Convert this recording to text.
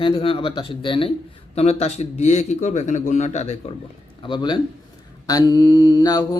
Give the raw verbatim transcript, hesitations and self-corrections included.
এখানে দেখুন আবার তাসদিদ দেয় নাই, তো আমরা তাসদিদ দিয়ে কি করবো, এখানে গুণাটা আদায় করব। আবার বলেন আন্নাহুম।